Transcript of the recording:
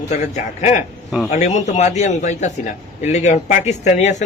কবুতরের যাক, হ্যাঁ, আর এমন তো মাদি আমি পাইতাছি না, এর লেগে এখন পাকিস্তানি আছে।